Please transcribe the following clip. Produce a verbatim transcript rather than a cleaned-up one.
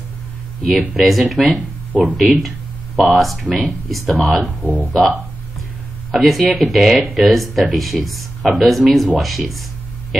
ये प्रेजेंट में और did past में इस्तेमाल होगा। अब जैसे है कि Dad does the dishes। अब does means washes.